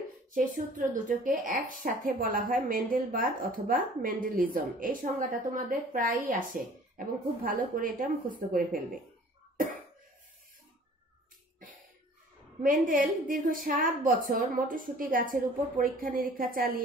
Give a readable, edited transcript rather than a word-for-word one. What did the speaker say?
সেই সূত্র দুটোকে একসাথে বলা হয় মেন্ডেলবাদ অথবা মেন্ডেলিজম। এই সংজ্ঞাটা তোমাদের প্রায়ই আসে এবং খুব ভালো করে এটা মুখস্থ করে ফেলবে। মেন্ডেল দীর্ঘ 7 বছর মটরশুঁটি গাছের উপর পরীক্ষা নিরীক্ষা চালিয়ে।